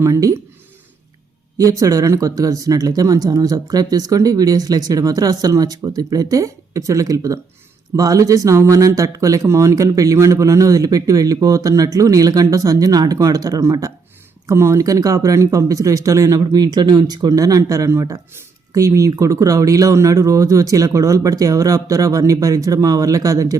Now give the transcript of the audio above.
అండి. ఈ ఎపిసోడ్ ఎవరైనా కొత్తగా చూసినట్లయితే మన ఛానల్ సబ్స్క్రైబ్ చేసుకోండి. వీడియోస్ లైక్ చేయడం మాత్రం అస్సలు మర్చిపోద్దు. ఇప్పుడైతే ఎపిసోడ్లోకి వెళ్ళిపోదాం. బాలు చేసిన అవమానాన్ని తట్టుకోలేక మౌనికను పెళ్లి మండపంలోనే వదిలిపెట్టి వెళ్ళిపోతున్నట్లు నీలకంఠం సంజు నాటకం ఆడతారనమాట. ఇక మౌనికని కాపురానికి పంపించడం ఇష్టం లేనప్పుడు మీ ఇంట్లోనే ఉంచుకోండి అని అంటారనమాట. ఇక మీ కొడుకు రౌడీలా ఉన్నాడు, రోజు వచ్చి ఇలా గొడవలు పడితే ఎవరు ఆపుతారో, అవన్నీ భరించడం మా వల్ల కాదని చెప్పి.